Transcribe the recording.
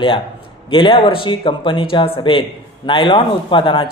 गेल्या वर्षी कंपनीच्या सभेत नायलॉन उत्पादनाच्या.